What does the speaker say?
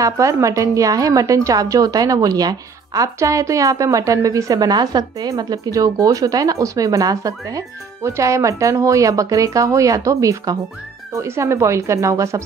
यहाँ पर मटन लिया है, मटन चाप जो होता है ना वो लिया है। आप चाहे तो यहाँ पे मटन में भी इसे बना सकते हैं, मतलब कि जो गोश्त होता है ना उसमें बना सकते हैं, वो चाहे मटन हो या बकरे का हो या तो बीफ का हो। तो इसे हमें बॉईल करना होगा।